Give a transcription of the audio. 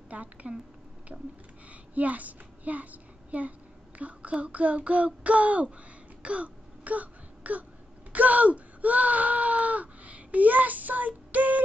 That can kill me. Yes, yes, yes. Go, go, go, go, go! Go, go, go, go! Ah! Yes, I did.